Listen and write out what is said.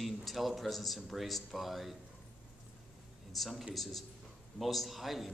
Telepresence embraced by, in some cases, most highly